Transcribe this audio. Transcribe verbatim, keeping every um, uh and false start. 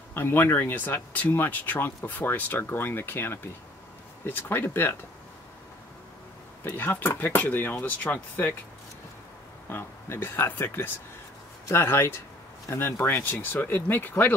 I'm wondering, is that too much trunk before I start growing the canopy? It's quite a bit. But you have to picture the, you know, this trunk thick, well, maybe that thickness, that height, and then branching. So it'd make quite a